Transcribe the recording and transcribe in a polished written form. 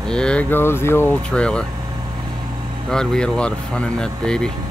There goes the old trailer. God, we had a lot of fun in that baby.